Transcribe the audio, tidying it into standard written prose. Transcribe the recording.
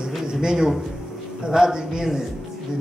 W imieniu Rady Gminy, w